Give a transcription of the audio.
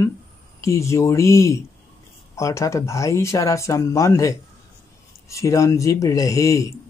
की जोड़ी अर्थात भाईचारा संबंध चिरंजीव रहे।